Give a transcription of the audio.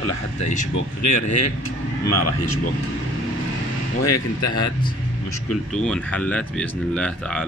لحتى يشبك، غير هيك ما راح يشبك. وهيك انتهت مشكلته وانحلت بإذن الله تعالى.